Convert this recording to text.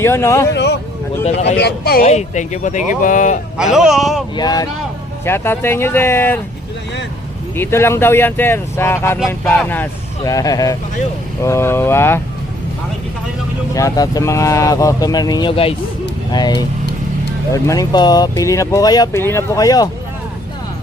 Yun, no? Punta na kayo. Vlog pa, oh. Ay, thank you po, thank you po. Hello! Yan. Shout out sa inyo, sir. Dito lang yan. Dito lang daw yan, sir, sa Carmen Planas. Oh, ah. Makikita kayo ng inyong Shout out sa mga customer ninyo, guys. Ay. Good morning po. Pili na po kayo, pili na po kayo.